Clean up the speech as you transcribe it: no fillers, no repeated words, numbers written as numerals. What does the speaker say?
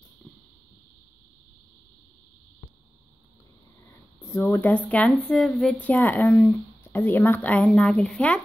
So, das Ganze wird ja, also ihr macht euren Nagel fertig.